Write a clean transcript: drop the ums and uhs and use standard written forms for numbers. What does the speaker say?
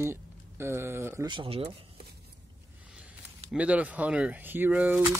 Le chargeur. Medal of Honor Heroes.